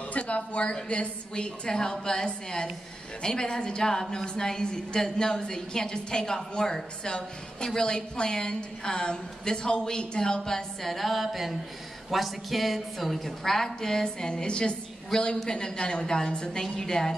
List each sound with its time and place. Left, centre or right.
0.1 s a woman's voice: left; by 17.1 s centre